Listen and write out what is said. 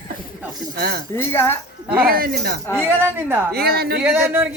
ఈగ. ఈగ నిందా? ఈగ నిందా? ఈగ. ఈగ.